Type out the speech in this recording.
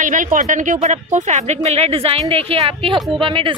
मलमल कॉटन के ऊपर आपको फैब्रिक मिल रहा है। डिजाइन देखिए आपकी हकूबा में।